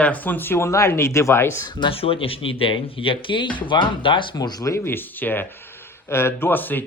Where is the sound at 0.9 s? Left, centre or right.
Left.